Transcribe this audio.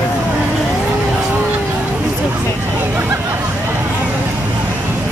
It's okay.